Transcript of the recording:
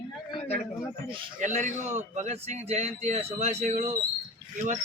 ಎಲ್ಲರಿಗೂ ಭಗತ್ ಸಿಂಗ್ ಜಯಂತಿಯ ಶುಭಾಶಯಗಳು. ಇವತ್ತು.